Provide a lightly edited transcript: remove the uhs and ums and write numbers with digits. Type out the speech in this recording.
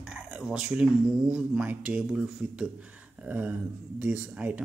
Virtually move my table with this item.